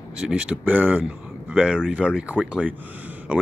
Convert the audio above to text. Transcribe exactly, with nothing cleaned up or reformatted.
It needs to burn very, very quickly. And